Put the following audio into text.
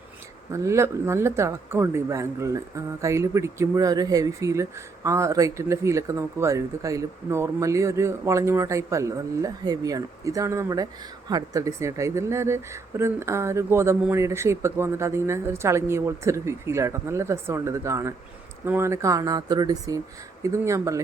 നല്ല നല്ല തിളക്കമുണ്ട് ഈ ബാങ്കിളിന്. കയ്യിൽ പിടിക്കുമ്പോഴും ഒരു ഹെവി ഫീല്, ആ റേറ്റിന്റെ ഫീലൊക്കെ നമുക്ക് വരും. ഇത് കയ്യിൽ നോർമലി ഒരു വളഞ്ഞു പോണ ടൈപ്പല്ല, നല്ല ഹെവിയാണ്. ഇതാണ് നമ്മുടെ അടുത്ത ഡിസൈൻ കേട്ടോ. ഇതിന്റെ ഒരു ഒരു ഒരു ഗോതമ്പ് മണിയുടെ ഷേപ്പൊക്കെ വന്നിട്ട് അതിങ്ങനെ ഒരു ചളുങ്ങിയ പോലത്തെ ഒരു ഫീലാട്ടോ. നല്ല രസമുണ്ട് ഇത് കാണാൻ. നമ്മളങ്ങനെ കാണാത്തൊരു ഡിസൈൻ. ഇതും ഞാൻ പറഞ്ഞില്ലേ.